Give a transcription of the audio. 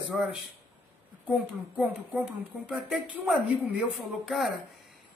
Horas. Compro, não compro, compro, não compro. Até que um amigo meu falou, cara,